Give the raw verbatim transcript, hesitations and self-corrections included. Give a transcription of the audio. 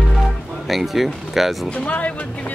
Thank you, guys. Tomorrow I will give you.